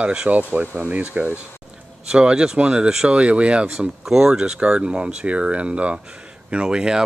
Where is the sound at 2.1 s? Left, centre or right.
Centre.